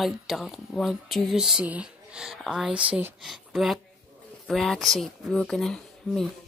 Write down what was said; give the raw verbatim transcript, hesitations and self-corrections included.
Dog, what do you see? I see black, black sheep looking at me.